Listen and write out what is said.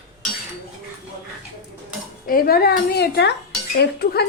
এবারে আমি এটা একটুখানি।